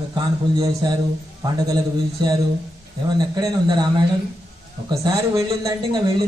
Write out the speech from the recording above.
కాన్పులు చేశారు, పండుగలకు పిలిచారు. ఏమన్నా ఎక్కడైనా ఉందా రామాయణం? ఒక్కసారి వెళ్ళిందంటే ఇంకా వెళ్ళింది.